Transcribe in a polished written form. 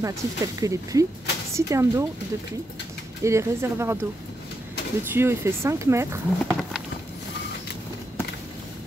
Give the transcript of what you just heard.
Tels que les puits, citernes d'eau de pluie et les réservoirs d'eau. Le tuyau il fait 5 mètres.